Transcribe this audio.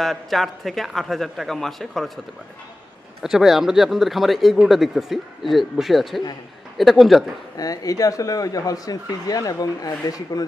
4 থেকে 8 হাজার টাকা মাসে খরচ হতে পারে। আচ্ছা ভাই, আমরা যে আপনাদের খামারে এই গরুটা দেখতেছি, এই যে বসে আছে, এটা কোন জাতের? এটা আসলে ওই যে হলস্টিন ফ্রিজিয়ান এবং দেশি কোনো।